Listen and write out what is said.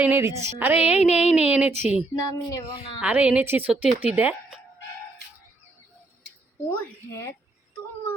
এনে দিচ্ছি। আরে এই নে, এই নে, এনেছি। না, আমি নেবো না। আরে এনেছি, সত্যি সত্যি দেখ। ও হ্যাঁ তো।